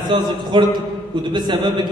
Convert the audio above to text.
Esasek xurt û dibe sebebek.